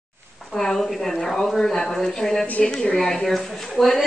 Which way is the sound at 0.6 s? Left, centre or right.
Centre.